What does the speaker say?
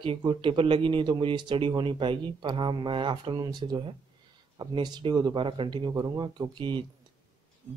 कि कोई टेबल लगी नहीं तो मुझे स्टडी हो नहीं पाएगी। पर हाँ, मैं आफ्टरनून से जो है अपनी स्टडी को दोबारा कंटिन्यू करूँगा, क्योंकि।